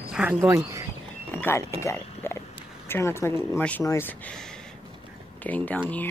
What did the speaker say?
I'm going. I got it, I got it, I got it. I'm trying not to make much noise. Getting down here.